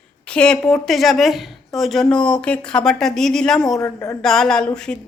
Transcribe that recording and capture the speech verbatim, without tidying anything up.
খেয়ে পড়তে যাবে, তো ওই জন্য ওকে খাবারটা দিয়ে দিলাম। ওর ডাল আলু সিদ্ধ।